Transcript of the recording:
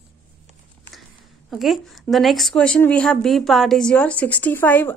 Okay, the next question we have B part is your 65